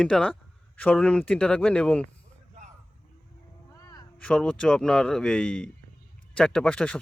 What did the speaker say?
তিনটা না, সর্বনিম্ন তিনটা রাখবেন এবং সর্বোচ্চ আপনার এই 4টা 5টা সব।